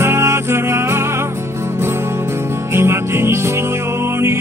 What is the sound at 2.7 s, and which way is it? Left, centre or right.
Music, right.